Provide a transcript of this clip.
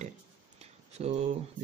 So